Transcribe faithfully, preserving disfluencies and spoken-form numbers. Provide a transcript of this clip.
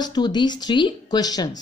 To these three questions.